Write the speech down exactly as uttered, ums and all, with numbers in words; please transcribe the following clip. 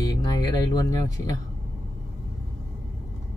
Ngay ở đây luôn nha chị nhá.